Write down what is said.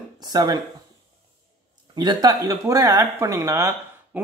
7. இதை பூரா ஆட் பண்ணிங்கன்னா.